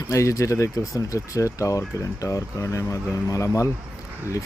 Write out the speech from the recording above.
এই যে যেটা দেখতে পাচ্ছেন এটা হচ্ছে tower crane. Tower ক্রেনের মাধ্যমে মালামাল।